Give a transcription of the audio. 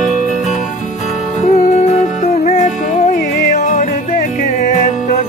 तुम्हें कोई और देखे तो।